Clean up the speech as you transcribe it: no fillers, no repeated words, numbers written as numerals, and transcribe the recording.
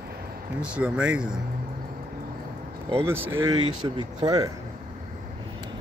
This is amazing. All this area used to be clear.